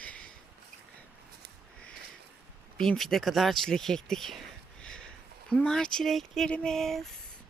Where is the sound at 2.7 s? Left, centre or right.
Centre.